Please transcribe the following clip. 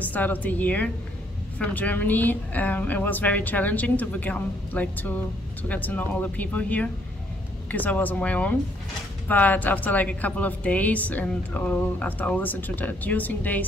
Start of the year from Germany, it was very challenging to become like to get to know all the people here because I was on my own. But after like a couple of days and after all this introducing days.